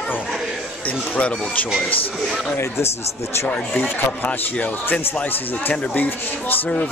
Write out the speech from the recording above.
Oh, incredible choice. All right, this is the charred beef carpaccio. Thin slices of tender beef served